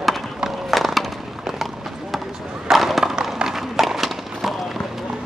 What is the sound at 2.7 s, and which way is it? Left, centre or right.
Skateboard, centre.